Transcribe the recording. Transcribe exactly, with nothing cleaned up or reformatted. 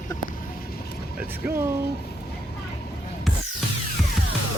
Let's go!